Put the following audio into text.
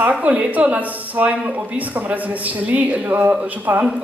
Vsako leto nas s svojim obiskom razveseli župan.